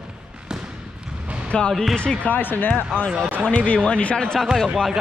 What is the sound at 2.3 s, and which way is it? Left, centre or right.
Speech, left.